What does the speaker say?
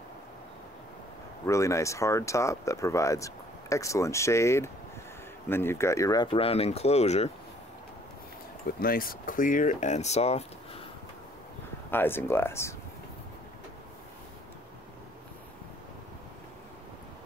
Really nice hard top that provides excellent shade. And then you've got your wraparound enclosure with nice, clear, and soft isinglass.